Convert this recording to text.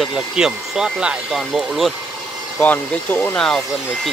Là kiểm soát lại toàn bộ luôn. Còn cái chỗ nào cần phải chỉnh.